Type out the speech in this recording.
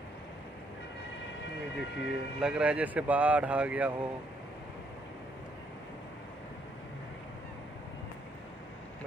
ये देखिए, लग रहा है जैसे बाढ़ आ गया हो।